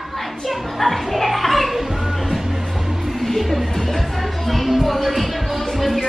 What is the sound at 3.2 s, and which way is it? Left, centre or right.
Music, centre.